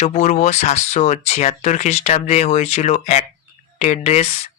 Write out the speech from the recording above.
খ্রিস্টপূর্ব 776 খ্রিস্টাব্দে হয়েছিল এক টেড্রেস।